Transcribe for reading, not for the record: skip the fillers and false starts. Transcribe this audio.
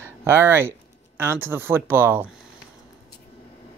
All right, on to the football.